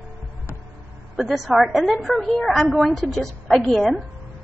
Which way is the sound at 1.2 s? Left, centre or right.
Centre.